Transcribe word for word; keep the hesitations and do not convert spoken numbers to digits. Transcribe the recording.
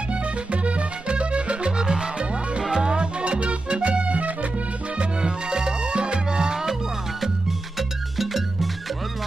(no speech)